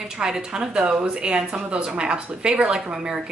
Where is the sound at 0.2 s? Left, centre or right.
Right.